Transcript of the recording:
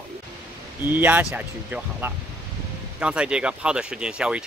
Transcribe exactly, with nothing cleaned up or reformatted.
一压下去就好了。刚才这个泡的时间稍微。